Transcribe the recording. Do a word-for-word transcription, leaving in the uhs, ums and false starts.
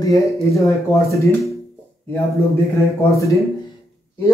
है ये जो है क्वार्सेटिन, ये आप लोग देख रहे हैं क्वार्सेटिन। ये।